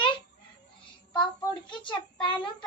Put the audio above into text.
పాపుడికి చెప్పాను.